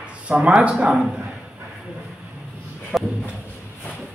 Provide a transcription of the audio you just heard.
समाज का मुद्दा है।